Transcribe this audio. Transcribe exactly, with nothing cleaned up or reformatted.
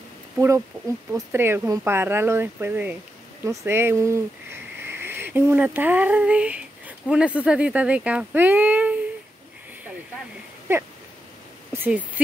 Puro un postre como para agarrarlo después de, no sé, un, en una tarde, una sosadita de café. Sí, sí.